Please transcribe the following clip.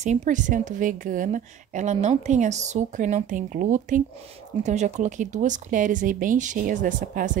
100% vegana, ela não tem açúcar, não tem glúten. Então, já coloquei 2 colheres aí bem cheias dessa pasta.